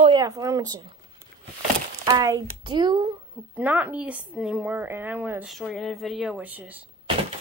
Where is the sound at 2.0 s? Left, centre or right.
Centre.